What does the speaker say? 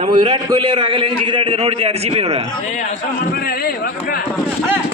ನಮ್ಮ ವಿರಾಟ್ ಕೊಹ್ಲಿ ಅವರು ಆಗಲೇ ಹೆಂಗ್ ಜಿಗಿದಾಡಿದ್ರು ನೋಡಿದ್ದೆ RCB ಅವರು.